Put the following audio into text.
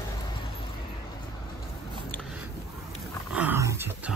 Gdzie to?